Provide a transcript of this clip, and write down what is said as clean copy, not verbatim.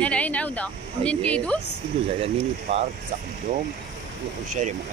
العين عوده منين كيدوز؟ كيدوز على mini parc تقدم وشارع.